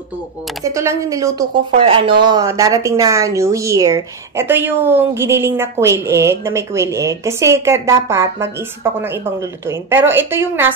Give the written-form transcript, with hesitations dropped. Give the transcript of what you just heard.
Ko. Ito lang yung niluto ko for ano, darating na New Year. Ito yung giniling na quail egg, na may quail egg. Kasi dapat mag-isip ako ng ibang lulutuin. Pero ito yung nasa